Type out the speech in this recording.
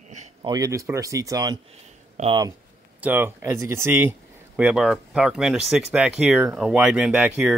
All you gotta do is put our seats on. So as you can see, we have our Power Commander 6 back here, our Wideman back here.